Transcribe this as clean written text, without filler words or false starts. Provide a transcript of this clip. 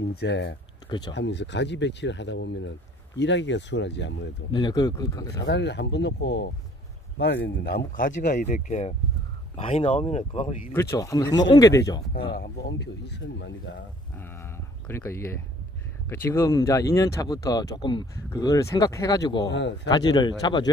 이제 그렇죠. 하면서 가지 배치를 하다 보면은 일하기가 수월하지 아무래도. 네, 사다리를 한 번 놓고 말아야 되는데 나무 가지가 이렇게 많이 나오면은 그만큼 그렇죠. 한번 옮겨야 되죠. 한번 옮겨 일손이 많이 가. 아, 그러니까 이게 지금 이제 2년 차부터 조금 그걸 생각해가지고 가지를 잡아줘야.